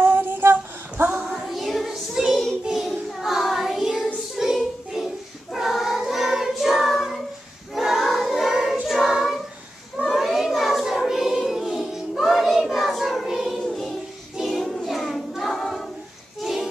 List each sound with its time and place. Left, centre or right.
0.0 s female singing: right
1.5 s child singing: centre
7.7 s choir: centre
10.0 s child singing: centre
14.4 s choir: centre
16.4 s a sound: centre